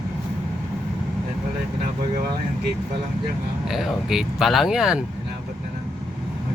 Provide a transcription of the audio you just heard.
Yan pala yung pinapagawa ko, yung gate pa lang dyan. Eh, oh, gate pa lang yan. Inabot na ng